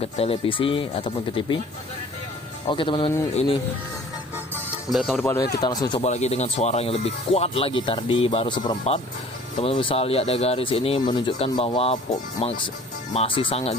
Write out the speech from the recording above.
Ke televisi ataupun ke TV. Oke teman-teman, ini welcome kepada kita langsung coba lagi dengan suara yang lebih kuat lagi. Tadi baru seperempat. Teman-teman bisa lihat dari garis ini menunjukkan bahwa masih sangat.